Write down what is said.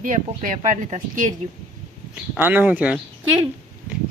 બે પપૈયા પાડી લીધા છે, કેરીયું. આને શું થયું? કેરી.